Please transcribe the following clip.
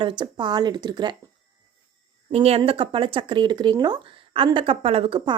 வச்ச பால் எடுத்துருக்கிறேன். நீங்கள் எந்த கப்பால் சர்க்கரை எடுக்கிறீங்களோ அந்த கப் அளவுக்கு பால்.